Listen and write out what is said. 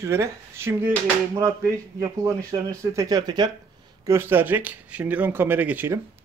Üzere. Şimdi Murat Bey yapılan işlemleri size teker teker gösterecek. Şimdi ön kamera geçelim.